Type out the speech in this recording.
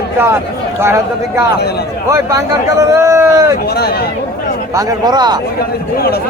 4, 6000 টাকা। ওই বাঙ্গার গেল রে, বাঙ্গার বড়া।